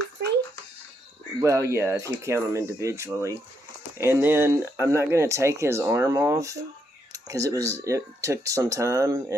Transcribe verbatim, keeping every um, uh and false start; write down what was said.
Three? Well, yeah, if you count them individually. And then I'm not gonna take his arm off because it was it took some time.